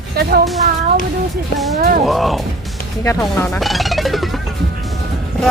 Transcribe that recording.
กระทงเรามาดูสิเธอ นี่กระทงเรานะคะ